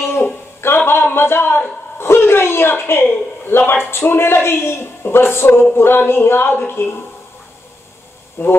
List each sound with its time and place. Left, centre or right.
0.0 s a sound: left
3.4 s speech: left
8.4 s speech: left